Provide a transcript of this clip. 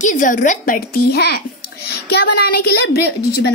की जरूरत पड़ती है। क्या बनाने के लिए? ब्रिज।